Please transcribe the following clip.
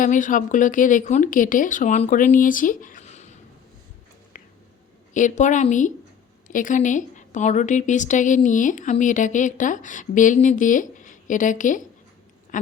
আমি সবগুলোকে দেখুন কেটে সমান করে নিয়েছি। এরপর আমি এখানে পাউরুটির পিসটাকে নিয়ে আমি এটাকে একটা বেলনি দিয়ে এটাকে।